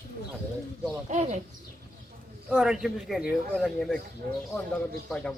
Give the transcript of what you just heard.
Hani dolap. Evet. Öğrencimiz geliyor, öğlen yemek yiyor. Onlara bir faydamız.